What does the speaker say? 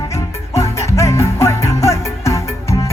เฮ้ยเฮ้ยเฮ้ยเฮ้ย